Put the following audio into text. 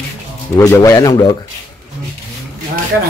Bây giờ quay ảnh không được. Cái này.